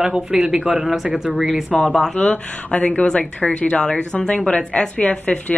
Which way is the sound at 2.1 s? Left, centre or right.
Left.